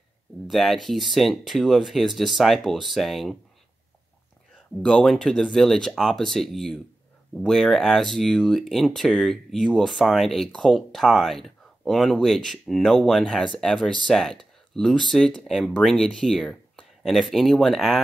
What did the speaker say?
that he sent two of his disciples, saying, "Go into the village opposite you, where as you enter you will find a colt tied, on which no one has ever sat. Loose it and bring it here. And if anyone